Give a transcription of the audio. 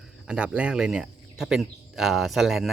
อันดับแรกเลยเนี่ยถ้าเป็นสแลน